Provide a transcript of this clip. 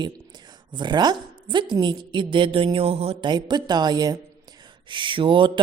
Враз ведмідь іде до нього та й питає: "Що